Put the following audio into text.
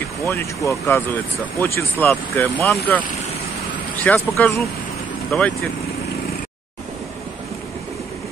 Потихонечку, оказывается, очень сладкая манго. Сейчас покажу. Давайте.